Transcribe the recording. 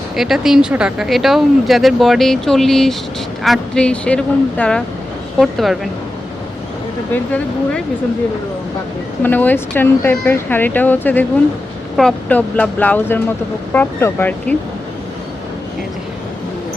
এটা 300 টাকা। এটাও যাদের বডি 40, 38 এরকম তারা করতে পারবেন। এটা বেল্টারে ঘুরে পিছন দিয়ে বাকি। মানে ওয়েস্টার্ন টাইপের। আর এটা হচ্ছে দেখুন ক্রপ টপ, ব্লাউজের মতো ক্রপ টপ আর কি। এই যে।